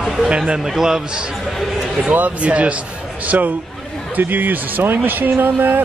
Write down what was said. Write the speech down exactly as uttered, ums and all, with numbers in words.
And then the gloves. The gloves. You just so did you use a sewing machine on that?